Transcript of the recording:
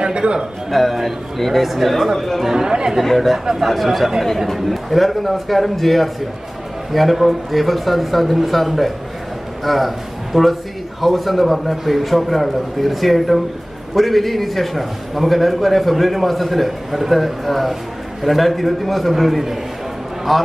ലീഡേഴ്സിനെ ഞാൻ ഇതിലൂടെ ആശംസ അറിയിക്കുന്നു. എല്ലാവർക്കും നമസ്കാരം. JRC ഞാനിപ്പം ജയ്ഫർ സാദിന്റെ സാറിന്റെ തുളസി ഹൗസ് എന്ന് പറഞ്ഞ പെയിൻറ്റ് ഷോപ്പിലാണുള്ളത്. തീർച്ചയായിട്ടും ഒരു വലിയ ഇനീഷ്യേഷനാണ്. നമുക്കെല്ലാവർക്കും അറിയാം, ഫെബ്രുവരി മാസത്തിൽ അടുത്ത 2023 ഫെബ്രുവരിയിൽ.